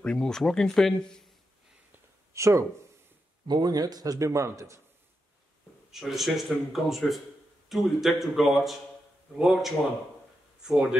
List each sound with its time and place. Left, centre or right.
0.0 s speech: centre
2.3 s speech: right
3.4 s a man's voice: right
5.9 s a man's voice: centre